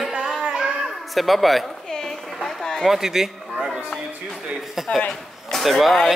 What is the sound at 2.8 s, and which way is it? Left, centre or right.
Speech, centre.